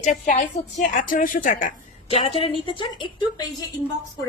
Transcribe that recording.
এটার প্রাইস হচ্ছে 1800 টাকা। যারা যারা নিতে চান একটু পেজে ইনবক্স করে।